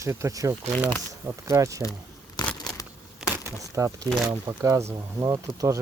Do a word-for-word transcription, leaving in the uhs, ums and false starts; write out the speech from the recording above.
Точок у нас откачаний. Остатки я вам показывал. Но тут тоже.